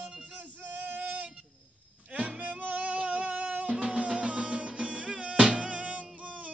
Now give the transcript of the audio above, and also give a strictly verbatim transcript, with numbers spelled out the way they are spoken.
Emmim oğlu.